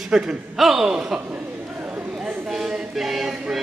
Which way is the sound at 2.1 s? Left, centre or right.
Centre.